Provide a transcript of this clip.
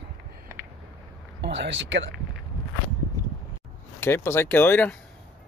Vamos a ver si queda. Ok, pues ahí quedó, mira.